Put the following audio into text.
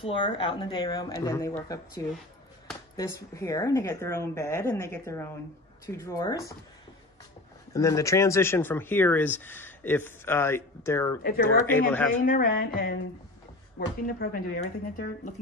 Floor out in the day room, and then they work up to this here, and they get their own bed, and they get their own two drawers. And then the transition from here is if they're working and paying their rent and working the program, doing everything that they're looking.